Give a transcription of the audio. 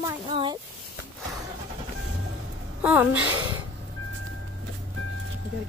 Might not.